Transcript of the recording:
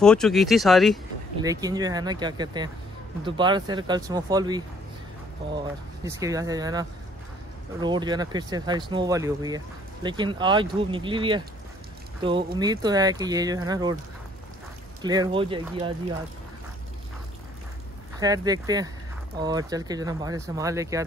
हो चुकी थी सारी, लेकिन जो है ना क्या कहते हैं दोबारा से कल स्नोफॉल हुई और जिसकी वजह से जो है ना रोड जो है ना फिर से सारी स्नो वाली हो गई है। लेकिन आज धूप निकली हुई है तो उम्मीद तो है कि ये जो है ना रोड क्लियर हो जाएगी आज ही आज। खैर देखते हैं और चल के जो है ना बाहर से सामान लेके आते।